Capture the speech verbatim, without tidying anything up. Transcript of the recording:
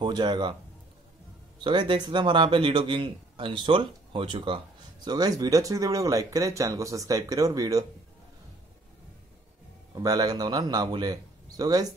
हो जाएगा। So guys देख सकते हैं हमारा यहाँ पे ludo king uninstall हो चुका। So guys video अच्छी लगी तो वीडियो को लाइक करें, चैनल को सब्सक्राइब करें और video bell icon दबाना ना भूले। So guys.